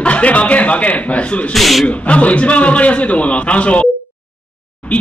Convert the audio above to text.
で、馬券、馬券。すぐ、白も言うな。多分一番わかりやすいと思います。単勝。